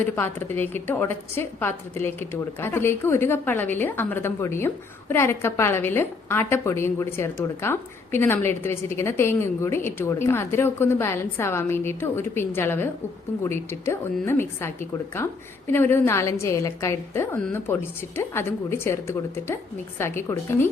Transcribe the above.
ഒരു പാത്രത്തിലേക്കിട്ട് ഉടച്ച് പാത്രത്തിലേക്ക് ഇട്ട് കൊടുക്കാം. അതിലേക്ക് ഒരു കപ്പ് അളവിൽ അമൃതം പൊടിയും ഒരു അരക്കപ്പ് അളവിൽ ആട്ടപ്പൊടിയും കൂടി ചേർത്ത് കൊടുക്കാം. പിന്നെ നമ്മൾ എടുത്തു വെച്ചിരിക്കുന്ന തേങ്ങയും കൂടി ഇട്ട് കൊടുക്കാം. ഈ മധുരമൊക്കെ ഒന്ന് ബാലൻസ് ആവാൻ വേണ്ടിയിട്ട് ഒരു പിഞ്ചളവ് ഉപ്പും കൂടി ഇട്ടിട്ട് ഒന്ന് മിക്സ് ആക്കി കൊടുക്കാം. പിന്നെ ഒരു 4-5 ഏലക്ക എടുത്ത് ഒന്ന് പൊടിച്ചിട്ട് അതും കൂടി ചേർത്ത് കൊടുത്തിട്ട് മിക്സ് ആക്കി കൊടുക്കാം. ഇനി